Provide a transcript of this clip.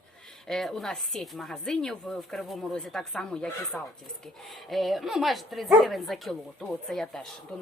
У нас сеть магазинів в Кривому Розі, так само, як і Салтівський. Ну, майже 30 гривень за кіло. То це я теж до